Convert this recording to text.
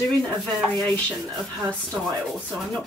Doing a variation of her style, so I'm not